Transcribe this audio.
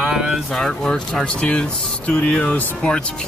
Artworks, Art Studios, Sports.